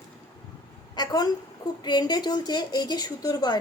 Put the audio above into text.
এখন খুব ট্রেন্ডে চলছে এই যে সুতোর গয়না।